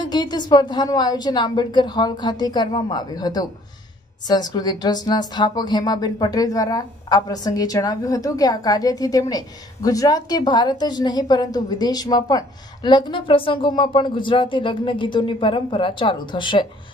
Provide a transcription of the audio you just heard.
ગીત સ્પર્ધાનું આયોજન આંબેડકર હોલ ખાતે કરવામાં આવ્યું હતું. સંસ્કૃતિ ટ્રસ્ટના સ્થાપક હેમાબેન પટેલ દ્વારા આ પ્રસંગે જણાવ્યું હતું કે આ કાર્યથી તેમણે ગુજરાત કે ભારત જ નહીં પરંતુ વિદેશમાં પણ લગ્ન પ્રસંગોમાં પણ ગુજરાતી લગ્ન ગીતોની પરંપરા ચાલુ થશે.